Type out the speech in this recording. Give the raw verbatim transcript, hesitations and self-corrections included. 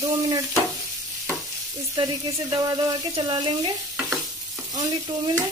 दो मिनट तक इस तरीके से दबा दबा के चला लेंगे, only two minute.